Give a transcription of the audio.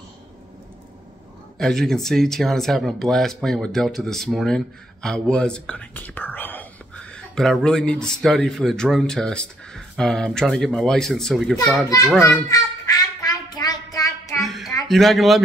As you can see, Tiana's having a blast playing with Delta this morning. I was gonna keep her home, but I really need to study for the drone test. I'm trying to get my license so we can fly the drone. You're not gonna let me